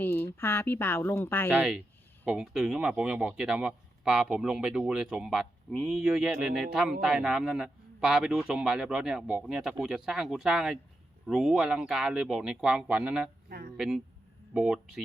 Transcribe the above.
พาพี่บ่าวลงไป ใช่ผมตื่นขึ้นมาผมยังบอกเจ๊ดำว่าพาผมลงไปดูเลยสมบัติมีเยอะแยะเลยในถ้ำใต้น้ำนั่นนะพาไปดูสมบัติเรียบร้อยเนี่ยบอกเนี่ยถ้ากูจะสร้างกูสร้างให้หรูอลังการเลยบอกในความฝันนั้นนะ ค่ะ เป็นโบสถ์สี